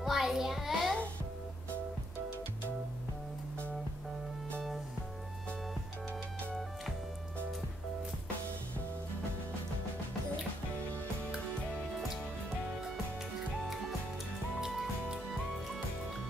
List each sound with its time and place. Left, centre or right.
0.0 s child singing: centre
14.6 s music: centre